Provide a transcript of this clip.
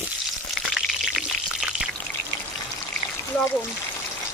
লবণ।